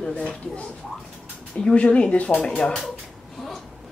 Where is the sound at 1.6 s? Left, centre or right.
Left.